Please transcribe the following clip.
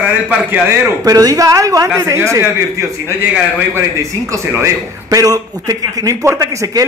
El parqueadero. Pero diga algo antes de irse. La señora me advirtió, si no llega a las 9:45 se lo dejo. Pero usted, no importa que se quede.